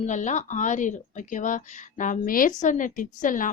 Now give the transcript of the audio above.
புண்கள்லாம் ஆறிடும். ஓகேவா? நான் மேற் சொன்ன டிப்ஸ் எல்லாம்.